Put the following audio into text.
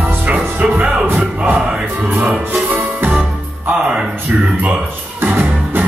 Starts to melt in my clutch. I'm too much.